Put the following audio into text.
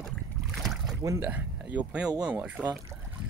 温的。有朋友问我说，